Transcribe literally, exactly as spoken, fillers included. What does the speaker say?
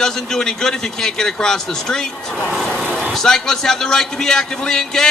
Doesn't do any good if you can't get across the street. Cyclists have the right to be actively engaged.